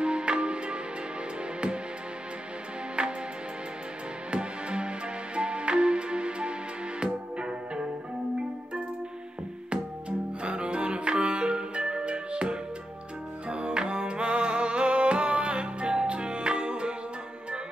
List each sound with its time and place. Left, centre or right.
0.0 s music: right
3.0 s music: right
4.3 s music: right
9.7 s music: right